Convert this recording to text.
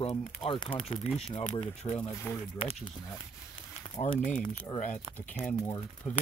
From our contribution, Alberta TrailNet Board of Directors and that, our names are at the Canmore Pavilion.